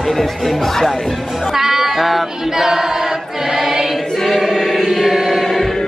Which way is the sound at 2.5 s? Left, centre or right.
Centre.